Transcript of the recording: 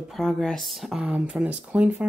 Progress from this coin farm.